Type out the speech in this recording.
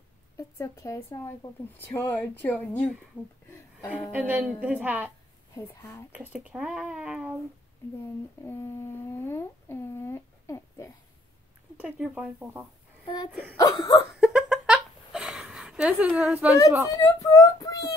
It's okay. It's not like we're being judged on YouTube. And then his hat. His hat. Krusty Krab. And then, there. Take your blindfold off. And that's it. This is our SpongeBob. That's inappropriate.